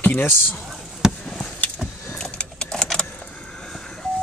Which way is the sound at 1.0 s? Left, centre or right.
Centre.